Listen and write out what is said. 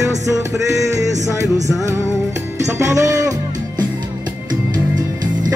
Eu sofrer só ilusão. São Paulo!